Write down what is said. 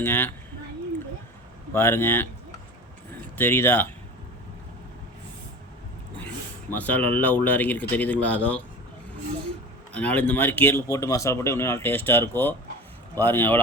பாருங்க, தெரியுதா? மசாலா நல்லா உள்ளே இறங்கியிருக்கு, தெரியுதுங்களா? அதோ அதனால் இந்த மாதிரி கீரல் போட்டு மசாலா போட்டு இன்னும் நல்லா டேஸ்ட்டாக இருக்கும். பாருங்கள் எவ்வளோ.